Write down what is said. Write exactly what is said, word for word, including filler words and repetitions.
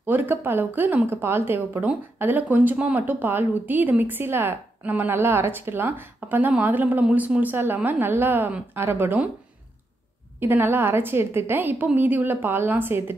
ஒரு கப் அளவுக்கு நமக்கு பால் தேவைப்படும். அதில் கொஞ்சமாக மட்டும் பால் ஊற்றி இதை மிக்சியில் நம்ம நல்லா அரைச்சிக்கலாம். அப்போ தான் மாதுளம்பழம் முழுசு முழுசாக இல்லாமல் நல்லா அரைபடும். இதை நல்லா அரைச்சி எடுத்துட்டேன். இப்போ மீதி உள்ள பால்லாம் சேர்த்துட்டு.